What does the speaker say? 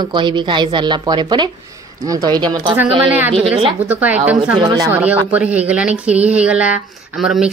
କହିବି ଖାଇସାରିଲା ପରେ ପରେ। ତ ଏଇଠି ଆମ ସାଙ୍ଗମାନେ, ଆ ଭିତରେ ସବୁତକ ଆଇଟମ୍ସ ଆମର ସରିବା ଉପରେ ହେଇଗଲାଣି। କ୍ଷୀରି ହେଇଗଲା ଆମର।